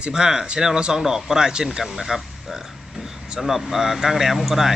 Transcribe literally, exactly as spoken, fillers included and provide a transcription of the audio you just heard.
สิบห้า channel ละ สอง ดอกก็ได้เช่นกันนะครับอ่า สำหรับอ่ากลางแหลมก็ได้